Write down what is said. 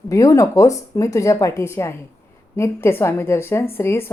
भिवू नकोस, मी तुझ्या पाठीशी आहे. नित्य स्वामी दर्शन. श्री.